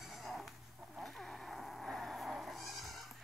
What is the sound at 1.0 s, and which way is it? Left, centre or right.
Bleat, centre.